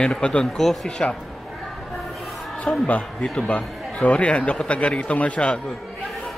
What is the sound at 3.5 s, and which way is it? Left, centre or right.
A man's voice, left.